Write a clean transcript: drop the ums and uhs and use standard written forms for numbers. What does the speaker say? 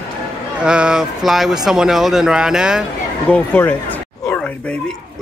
Fly with someone else than Ryanair, go for it. All right, baby.